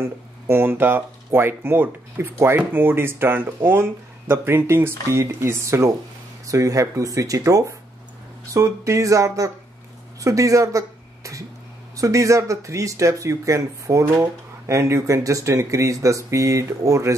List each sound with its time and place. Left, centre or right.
0.0 s speech: right